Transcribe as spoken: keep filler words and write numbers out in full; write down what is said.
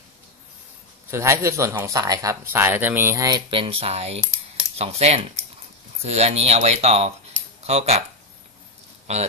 สุดท้ายคือส่วนของสายครับ สายจะมีให้เป็นสายสองเส้น คืออันนี้เอาไว้ต่อเข้ากับ